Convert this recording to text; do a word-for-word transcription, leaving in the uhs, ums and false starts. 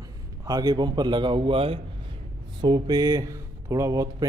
आगे बम्पर लगा हुआ है, सोफे थोड़ा बहुत।